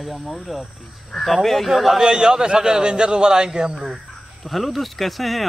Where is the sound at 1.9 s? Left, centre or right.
Centre.